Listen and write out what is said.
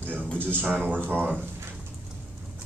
Yeah, we're just trying to work hard.